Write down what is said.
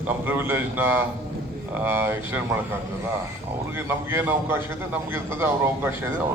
ನಮ್ಮ ಪ್ರಿವಿಲೇಜ್ನ ಎಕ್ಸ್ಟೆಂಡ್ ಮಾಡೋಕ್ಕಾಗ್ತದ ಅವ್ರಿಗೆ? ನಮ್ಗೇನು ಅವಕಾಶ ಇದೆ ನಮ್ಗೆ ಇರ್ತದೆ, ಅವ್ರ ಅವಕಾಶ ಇದೆ. ಅವ್ರ.